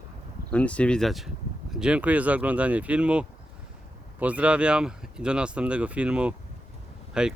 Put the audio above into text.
No nic nie widać. Dziękuję za oglądanie filmu. Pozdrawiam i do następnego filmu. Hej.